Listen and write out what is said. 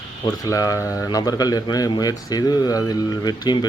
ஒரு சில நபர்கள் ஏற்கனவே முயற்சி செய்து அதில் வெற்றியும்.